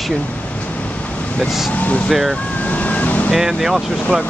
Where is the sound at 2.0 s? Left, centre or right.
Centre.